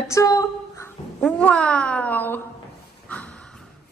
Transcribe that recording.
Two. Wow.